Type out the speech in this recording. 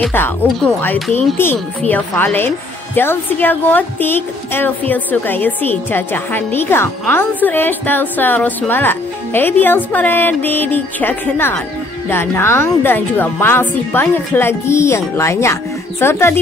Eta, Ugung Ayu Ting Ting, Via Vallen, Zaskia Gotik, Elvy Sukaesih, Caca Handika, Mansur S, Tasa Rosmala, Happy Asmara, Dedi Cakenan, Danang, dan juga masih banyak lagi yang lainnya. Serta di